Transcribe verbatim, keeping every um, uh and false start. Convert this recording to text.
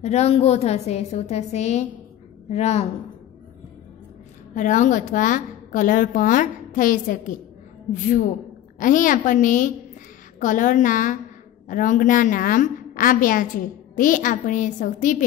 રંગો થશે. શું થશે? રંગ. રંગ અથવા કલર પણ થઈ શકે. જુઓ, અહીં આપણને કલરના, રંગના નામ આપ્યા છે. તે આપણે સૌથી.